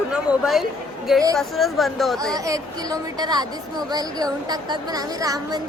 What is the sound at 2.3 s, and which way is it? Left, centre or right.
A woman's voice, centre.